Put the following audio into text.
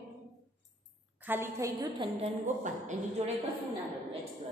ખાલી થઈ ગયું ઠન ઠન ગોપાલ, એની જોડે કશું ના રહ્યું.